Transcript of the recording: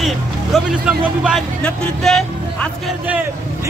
রবিউল ইসলাম রবি ভাইয়ের নেতৃত্বে আজকের যে।